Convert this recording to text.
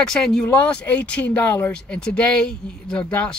Saying you lost $18, and today the